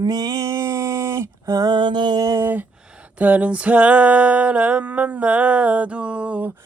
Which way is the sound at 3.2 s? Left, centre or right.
Centre.